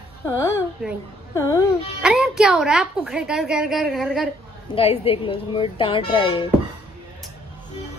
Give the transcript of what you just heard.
हाँ। नहीं। हाँ। अरे यार क्या हो रहा है आपको? घर घर घर घर घर घर। गाइस देख लो, मुझे डांट रहा है ये।